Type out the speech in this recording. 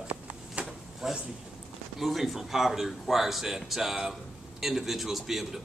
Wesley. Moving from poverty requires that individuals be able to